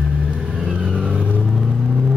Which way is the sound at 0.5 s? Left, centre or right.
Centre.